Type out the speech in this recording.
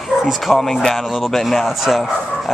He's calming down a little bit now, so.